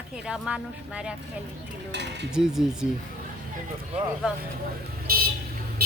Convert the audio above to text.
এরা মানুষ মারা ফেলেছিল। জি জি জি।